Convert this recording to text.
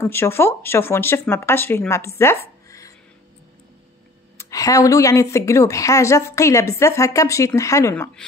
تشوفوا، شوفوا نشف، ما بقاش فيه الماء بزاف. حاولوا يعني تثقلوه بحاجة ثقيلة بزاف هكا باش يتنحالوا الماء.